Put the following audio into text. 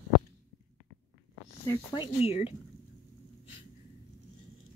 They're quite weird.